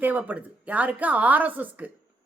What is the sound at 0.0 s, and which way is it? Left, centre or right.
A woman's voice, right.